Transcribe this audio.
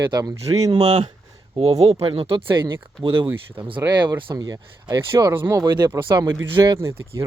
Там Джинма, Ловол, ну то ценник буде вище, там з реверсом є. А якщо розмова йде про саме бюджетний такий.